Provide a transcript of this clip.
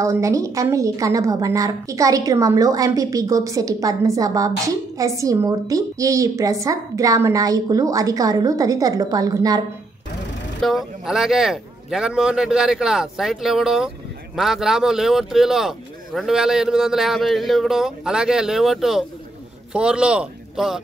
ఉందని ఎమ్మెల్యే కన్నబాబు అన్నారు. ఈ కార్యక్రమంలో MPP Gopisetty Padmaja Babji, SE Murthy, AE Prasad, గ్రామ నాయకులు, అధికారులు తదితరులు పాల్గొన్నారు. అలాగే జగన్మోహన్ రెడ్డి గారు ఇక్కడ సైట్లు ఇవ్వడం, మా గ్రామం లేఅవుట్ 3లో 2850 ఇళ్ళు ఇవ్వడం, అలాగే లేఅవుట్ 4లో